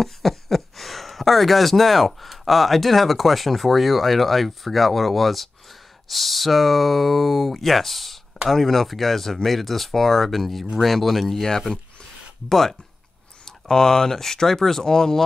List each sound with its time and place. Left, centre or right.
0.0 s speech: centre
11.7 s a sound: centre
13.5 s speech: centre